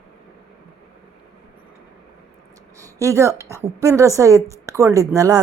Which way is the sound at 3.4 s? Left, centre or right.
Centre.